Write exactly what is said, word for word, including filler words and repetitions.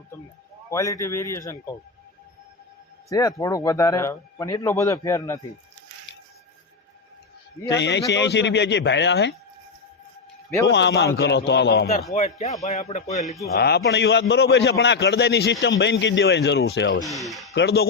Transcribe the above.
તમને quality variation કહું. છે થોડુંક વધારે, બરાબર. પણ એટલો બધો ફેર નથી. ઈ એસી એસી રૂપિયા જે ભાડ્યા હે, શું આમ આમ કરો તો હાલો આમાં. હોય ક્યાં ભાઈ, આપણે કોઈ લીધું છે? હા, પણ એ વાત બરોબર છે, પણ આ કડદાની સિસ્ટમ બંધ કરી દેવાની જરૂર છે હવે. કડદો.